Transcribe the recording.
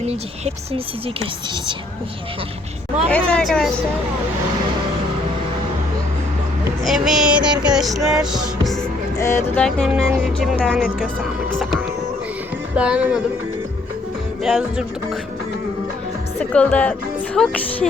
Önce hepsini size göstereceğim. Evet arkadaşlar. Evet arkadaşlar. Dudak nemlendiricimi daha net göstermek istiyorum. Dayanamadım. Biraz durduk. Sıkıldı. Çok şey.